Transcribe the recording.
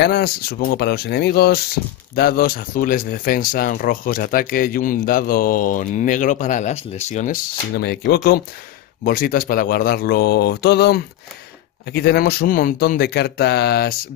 Ganas, supongo, para los enemigos, dados azules de defensa, rojos de ataque y un dado negro para las lesiones, si no me equivoco. Bolsitas para guardarlo todo. Aquí tenemos un montón de cartas.